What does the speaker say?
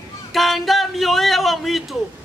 Kanga mioyo ya wa mwito.